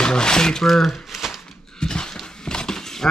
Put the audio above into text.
Our paper.